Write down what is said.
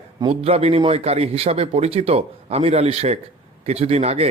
মুদ্রা বিনিময়কারী হিসাবে পরিচিত আমির আলী শেখ। কিছুদিন আগে।